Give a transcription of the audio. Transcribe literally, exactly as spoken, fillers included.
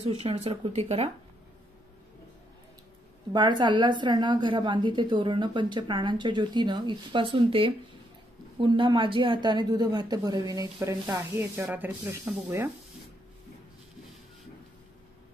सूचनेनुसार कृती करा. बाळ चाललाच रणा, घरा बांधिते तोरण, पंचप्राणांच्या ज्योतीनं, इथपासून ते पुन्हा माझी हाताने दूध भात भरविणे इथपर्यंत आहे. याच्यावर आधारित प्रश्न बघूया.